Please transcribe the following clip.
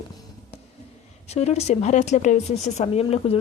సూర్యుడు సింహరాశిలో ప్రవేశించిన సమయంలో కుజుడు.